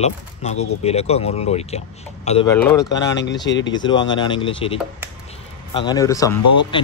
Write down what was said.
നമുക്ക് കുപ്പിയിലേക്കോ അങ്ങോട്ടും ഒഴിക്കാം. അത് വെള്ളം എടുക്കാനാണെങ്കിലും ശരി, ഡീസൽ വാങ്ങാനാണെങ്കിലും ശരി. അങ്ങനെ ഒരു സംഭവം.